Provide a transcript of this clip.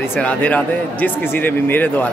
इसे राधे राधे। जिस किसी ने भी मेरे द्वारा।